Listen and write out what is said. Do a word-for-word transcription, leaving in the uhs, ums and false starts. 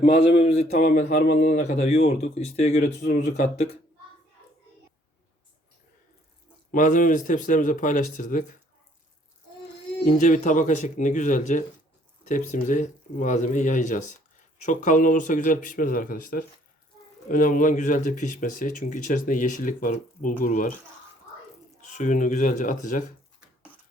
Malzememizi tamamen harmanlanana kadar yoğurduk. İsteğe göre tuzumuzu kattık. Malzememizi tepsilerimize paylaştırdık. İnce bir tabaka şeklinde güzelce tepsimize malzemeyi yayacağız. Çok kalın olursa güzel pişmez arkadaşlar. Önemli olan güzelce pişmesi. Çünkü içerisinde yeşillik var, bulgur var. Suyunu güzelce atacak.